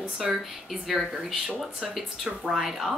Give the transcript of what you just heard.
Also is very, very short, so if it's to ride up,